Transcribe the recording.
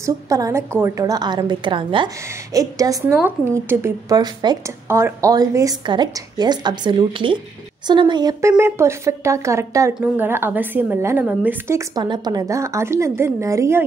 சூப்பரான கோட்டோட ஆரம்பிக்கிறாங்க. It does not need to be perfect or always correct. Yes, absolutely. So நம்ம எப்பயுமே பர்ஃபெக்டாக கரெக்டாக இருக்கணுங்கிற அவசியம் இல்லை. நம்ம மிஸ்டேக்ஸ் பண்ண பண்ண தான் அதுலேருந்து நிறைய.